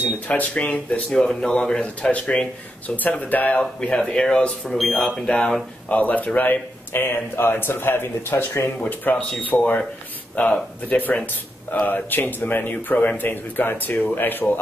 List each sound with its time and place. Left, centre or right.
0.3 s speech: left
1.1 s speech: centre
2.0 s a man's voice: left
3.5 s speech: left
4.6 s speech: centre
5.9 s a man's voice: left
6.5 s speech: left
8.7 s a man's voice: left
9.5 s speech: left
11.8 s a man's voice: left